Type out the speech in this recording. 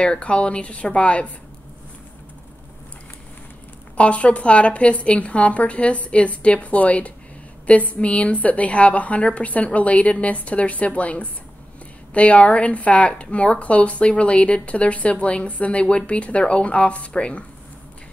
Colony to survive. Austroplatypus incompertus is diploid. This means that they have 100% relatedness to their siblings. They are, in fact, more closely related to their siblings than they would be to their own offspring.